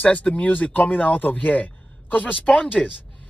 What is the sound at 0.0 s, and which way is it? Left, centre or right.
Speech, left.